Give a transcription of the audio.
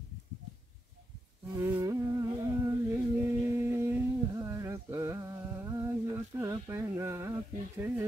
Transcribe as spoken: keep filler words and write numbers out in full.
Haraka jota paina pithe.